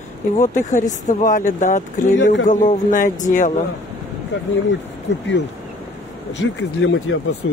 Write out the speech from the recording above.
И вот их арестовали, да, открыли уголовное дело. Да, как-нибудь купил жидкость для мытья посуды.